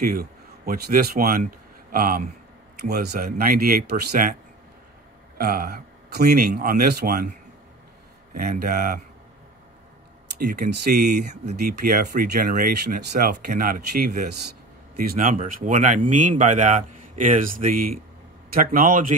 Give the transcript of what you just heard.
Which this one was a 98% cleaning on this one. And you can see the DPF regeneration itself cannot achieve these numbers. What I mean by that is the technology.